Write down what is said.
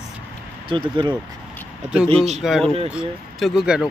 To the Garuk. At the beach water here. Tugu Garuk.